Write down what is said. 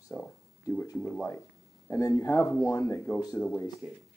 So do what you would like. And then you have one that goes to the wastegate.